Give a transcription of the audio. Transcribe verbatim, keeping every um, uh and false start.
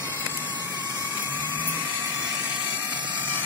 (no speech)